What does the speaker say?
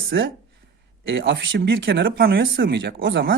Afişin bir kenarı panoya sığmayacak. O zaman